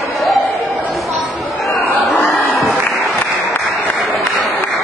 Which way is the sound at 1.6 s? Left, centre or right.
Centre.